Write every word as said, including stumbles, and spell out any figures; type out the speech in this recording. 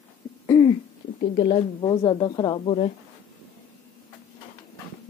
क्योंकि गला भी बहुत ज़्यादा ख़राब हो रहा है।